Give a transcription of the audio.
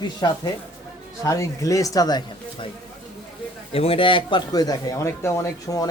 সাথে শাড়ির গ্লেজটা দেখেন ভাই, এবং এটা এক পাট করে দেখায় অনেকটা অনেক সময়।